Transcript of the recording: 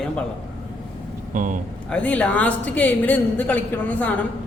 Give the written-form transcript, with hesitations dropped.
പാടില്ല. അതായത് ഈ ലാസ്റ്റ് ഗെയിമിൽ എന്ത് കളിക്കണം എന്ന സാധനം.